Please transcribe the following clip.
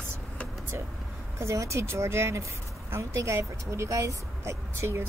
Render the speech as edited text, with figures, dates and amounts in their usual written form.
Because I went to Georgia, and if I don't think I ever told you guys, like 2 years.